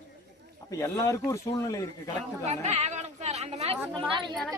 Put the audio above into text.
அப்ப எல்லாருக்கும் ஒரு சூழ்நிலை இருக்கு, கரெக்ட் தானே? ஆகணும் சார். அந்த மாதிரி சூழ்நிலை.